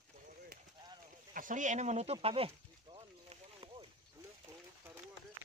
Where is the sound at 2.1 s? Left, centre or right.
Right.